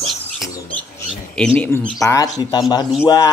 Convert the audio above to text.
Ini 4 ditambah 2.